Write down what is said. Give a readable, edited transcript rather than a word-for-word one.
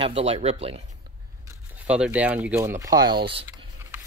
Have the light rippling. The further down you go in the piles,